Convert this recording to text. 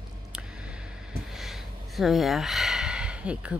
So yeah, it could